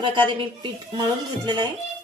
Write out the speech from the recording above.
प्रकारे मी पीठ मळून घेतलेलं आहे.